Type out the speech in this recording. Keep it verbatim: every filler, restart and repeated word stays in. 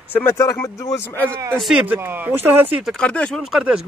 سما انت راك متزوج مع نسيبتك، واش راها نسيبتك؟ قرداش ولا مش قرداش؟